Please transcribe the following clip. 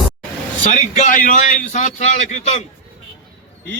సరిగ్గా 25 సంవత్సరాల క్రితం ఈ